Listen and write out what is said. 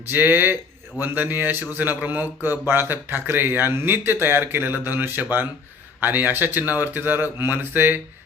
जे वंदनीय शिवसेना प्रमुख बाळासाहेब ठाकरे यांनी ते तयार केलेलं धनुष्यबाण आणि अशा चिन्हावरती जर मनसे.